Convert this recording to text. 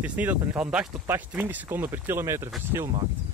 Het is niet dat er van dag tot dag 20 seconden per kilometer verschil maakt.